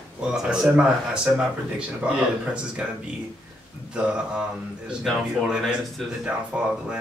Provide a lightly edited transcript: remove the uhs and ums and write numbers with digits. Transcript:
Well, I said my prediction about how the prince is gonna be the downfall of the Lannisters. The downfall of the